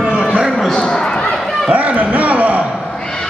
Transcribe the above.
De kermis. En Nala.